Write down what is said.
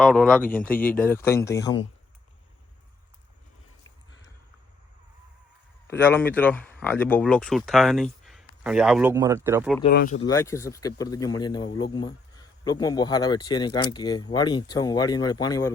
પાવડો લાગી જાય, થઈ જાય ડાયરેક્ટ તઈ તઈ હમું. તો ચાલો મિત્રો, આજે બહુ બ્લોગ શૂટ થાય નહીં, કારણ કે આ બ્લોગ મારે અત્યારે અપલોડ કરવાનો છે. તો લાઈક, સબસ્ક્રાઈબ કરી દેજો. મળીએ નવા બ્લોગમાં. બ્લોગમાં બહુ સારા વેટ છે નહીં, કારણ કે વાડી ઈચ્છા હું વાડી વાળી પાણી વાળું.